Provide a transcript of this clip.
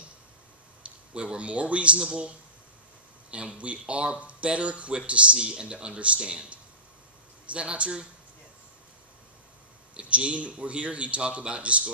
where we're more reasonable, and we are better equipped to see and to understand. Is that not true? Yes. If Gene were here, he'd talk about just go